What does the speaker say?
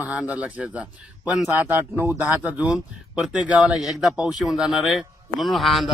हा अंदाज लक्षात घ्यायचा. पण 7, 8, 9, 10चा जून प्रत्येक गावाला एकदा पाऊस येऊन जाणार आहे, म्हणून हा अंदाज.